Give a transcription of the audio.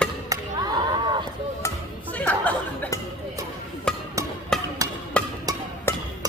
스윙 안 나오는데.